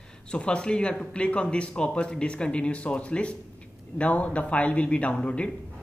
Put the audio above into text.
So firstly, you have to click on this Scopus discontinued source list. Now the file will be downloaded.